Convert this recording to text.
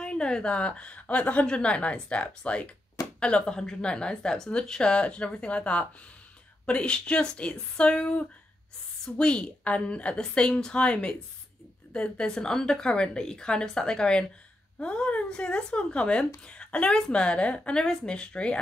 I know that. I like the 199 Steps. Like, I love the 199 Steps and the church and everything like that. But it's just, it's so sweet, and at the same time, there's an undercurrent that you kind of sat there going, oh, I didn't see this one coming. And there is murder, and there is mystery,